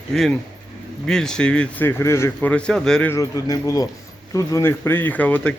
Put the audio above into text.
Він більший від цих рижих поросят, де рижого тут не було. Тут у них приїхав отакий.